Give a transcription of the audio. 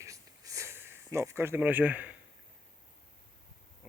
Jest. No, w każdym razie.